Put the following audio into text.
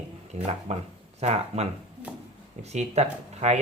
กิ๋นรากมัน ซากมัน เอฟซีตั๊กทาย